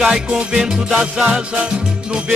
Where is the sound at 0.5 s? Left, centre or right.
Centre.